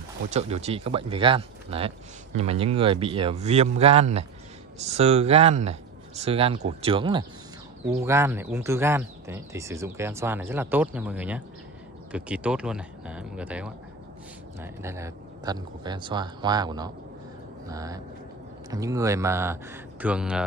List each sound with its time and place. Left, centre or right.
0.3 s speech: right; by 20.4 s centre